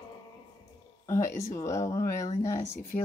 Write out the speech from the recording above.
Oh, it's well really nice. It feels